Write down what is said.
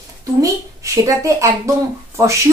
তুমি সেটাতে একদম ফর।